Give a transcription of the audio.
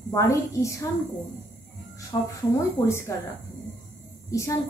বাড়ির ঈশান কোণ সব সময় পরিষ্কার রাখুন। ঈশান।